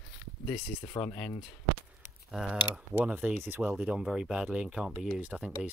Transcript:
This is the front end. One of these is welded on very badly and can't be used. I think these